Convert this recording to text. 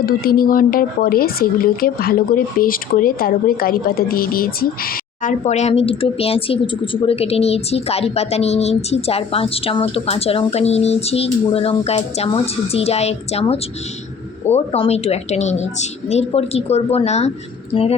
2-3 ঘন্টার পরে সেগুলোকে ভালো করে পেস্ট করে তার উপরে কারি পাতা দিয়ে দিয়েছি। তারপরে আমি দুটো পেঁয়াজকে কুচি কুচি করে কেটে নিয়েছি, কারি পাতা নিয়ে নিয়েছি, 4-5টা মতো কাঁচা লঙ্কা নিয়ে নিয়েছি, গুঁড়ো লঙ্কা 1 চামচ, জিরা 1 চামচ ও টমেটো একটা নিয়ে নিয়েছি। এরপর কী করব না, একটা।